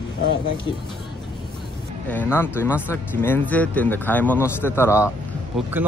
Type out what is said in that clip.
Alright, thank you. なんと今さっき免税店で買い物してたら、僕の